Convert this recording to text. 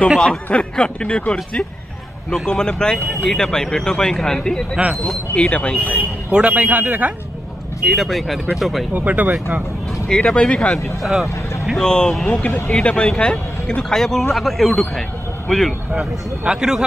ତ ମୁଁ ଆଉ ଥରେ କଣ୍ଟିନ୍ୟୁ କରୁଛି। ଲୋକମାନେ ପ୍ରାୟ ଏଇଟା ପାଇଁ, ପେଟ ପାଇଁ ଖାଆନ୍ତି। ମୁଁ ଏଇଟା ପାଇଁ ଖାଏ। କୋଉଟା ପାଇଁ ଖାଆନ୍ତି ଦେଖା? ଏଇଟା ପାଇଁ ଖାଆନ୍ତି, ପେଟ ପାଇଁ। ଓ, ପେଟ ପାଇଁ, ହଁ। ଏଇଟା ପାଇଁ ବି ଖାଆନ୍ତି। ତ ମୁଁ କିନ୍ତୁ ଏଇଟା ପାଇଁ ଖାଏ, କିନ୍ତୁ ଖାଇବା ପୂର୍ବରୁ ଆଗ ଏଇଠୁ ଖାଏ, ବୁଝିଲୁ? ଆଖିରୁ।